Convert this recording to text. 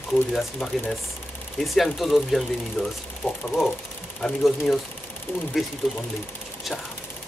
De las imágenes. Y sean todos bienvenidos, por favor, amigos míos, un besito grande. Chao.